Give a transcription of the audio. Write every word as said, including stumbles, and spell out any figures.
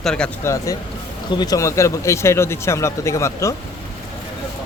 তার কাজ করা আছে, খুবই চমৎকার। এবং এই শাড়িটাও দিচ্ছি আমরা আপনাদেরকে মাত্র।